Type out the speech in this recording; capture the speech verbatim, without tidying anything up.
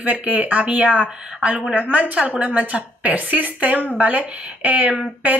Ver que había algunas manchas, algunas manchas persisten, ¿vale? Eh, pero